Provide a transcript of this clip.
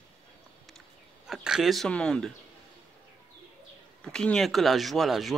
A créé ce monde pour qu'il n'y ait que la joie, la joie.